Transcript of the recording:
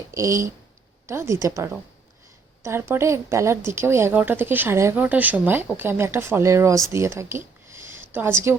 এইটা দিতে পারো। তারপরে বেলার দিকে ওই 11টা থেকে 11:30টার সময় ওকে আমি একটা ফলের রস দিয়ে থাকি। তো আজকে।